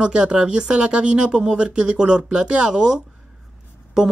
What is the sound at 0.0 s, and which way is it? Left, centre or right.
Speech, centre.